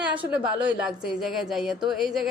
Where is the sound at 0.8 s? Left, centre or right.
Centre.